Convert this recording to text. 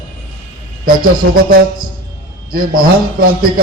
त्याच्यासोबतच जे महान क्रांतिकारी.